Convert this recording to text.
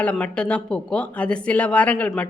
மட்டும்தான் பூக்கும். அது சில வாரங்கள் மட்டும்.